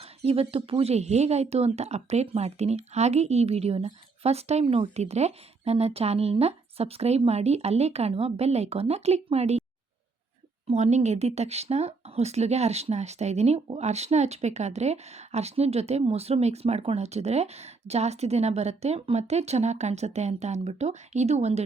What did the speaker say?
ಇವತ್ತು ಪೂಜೆ ಹೇಗಾಯಿತು ಅಂತ ಅಪ್ಡೇಟ್ ಮಾಡ್ತೀನಿ. ಹಾಗೆ ಈ ವಿಡಿಯೋನ ಫಸ್ಟ್ ಟೈಮ್ ನೋಡ್ತಿದ್ರೆ ನನ್ನ ಚಾನಲ್ನ ಸಬ್ಸ್ಕ್ರೈಬ್ ಮಾಡಿ, ಅಲ್ಲೇ ಕಾಣುವ ಬೆಲ್ ಐಕಾನ್ನ ಕ್ಲಿಕ್ ಮಾಡಿ. ಮಾರ್ನಿಂಗ್ ಎದ್ದಿದ ತಕ್ಷಣ ಹೊಸ್ಲಿಗೆ ಅರಿಶಿನ ಹಚ್ತಾ ಇದ್ದೀನಿ. ಅರಿಶಿನ ಹಚ್ಚಬೇಕಾದ್ರೆ ಅರ್ಶಿನದ ಜೊತೆ ಮೊಸರು ಮಿಕ್ಸ್ ಮಾಡ್ಕೊಂಡು ಹಚ್ಚಿದ್ರೆ ಜಾಸ್ತಿ ದಿನ ಬರುತ್ತೆ ಮತ್ತು ಚೆನ್ನಾಗಿ ಕಾಣಿಸುತ್ತೆ ಅಂತ ಅಂದ್ಬಿಟ್ಟು ಇದು ಒಂದು.